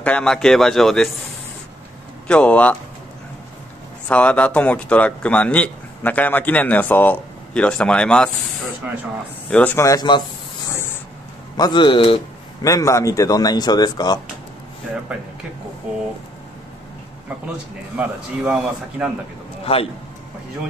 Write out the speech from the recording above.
中山競馬場です。今日は澤田智樹トラックマンに中山記念の予想を披露してもらいます。よろしくお願いします。よろしくお願いします。まずメンバー見てどんな印象ですか？いや、やっぱりね、結構こう、この時期ね、まだ G1 は先なんだけども、はい、非常